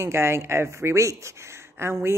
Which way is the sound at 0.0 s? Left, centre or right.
Right.